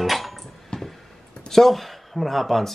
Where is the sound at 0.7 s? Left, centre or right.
Centre.